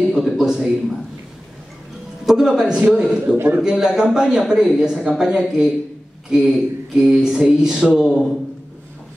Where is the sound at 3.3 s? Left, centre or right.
Right.